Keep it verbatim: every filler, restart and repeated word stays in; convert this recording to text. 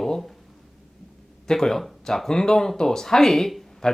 됐고요. 자, 공동 또 사 위.